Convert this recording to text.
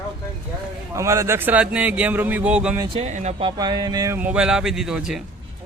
અમારા દક્ષરાજને ગેમ રમવી બહુ ગમે છે. એના પાપાએ એને મોબાઈલ આપી દીધો છે.